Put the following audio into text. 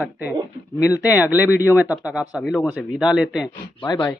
सकते हैं। मिलते हैं अगले वीडियो में, तब तक आप सभी लोगों से विदा लेते हैं। Bye bye.